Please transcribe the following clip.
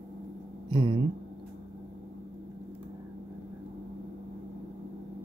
In.